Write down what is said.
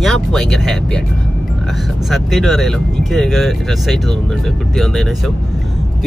ഞാൻ ഭയങ്കര ഹാപ്പിയാട്ടോ, സത്യമായിട്ട് പറയാലോ, എനിക്ക് ഭയങ്കര രസമായിട്ട് തോന്നുന്നുണ്ട് കുട്ടി വന്നതിന് ശേഷം.